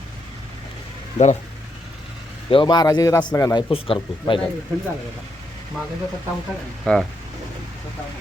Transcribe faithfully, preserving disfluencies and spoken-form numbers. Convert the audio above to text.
जरा तेव्हा महाराजा येत असला का नाही फुस करतो पहिला. थंड झाला बाबा. मागे जसा ताव होता का नाही, हा. तसा ताव.